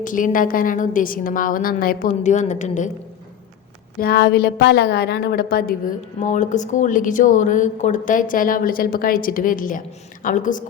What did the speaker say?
ഇഡ്ഡലി ഉണ്ടാക്കാനാണ് ഉദ്ദേശിക്കുന്നത്. മാവ് നന്നായി പൊന്തി വന്നിട്ടുണ്ട്. രാവിലെ പലഹാരമാണ് ഇവിടെ പതിവ്. മോൾക്ക് സ്കൂളിലേക്ക് ചോറ് കൊടുത്തയച്ചാൽ അവൾ ചിലപ്പോൾ കഴിച്ചിട്ട് വരില്ല. അവൾക്ക്.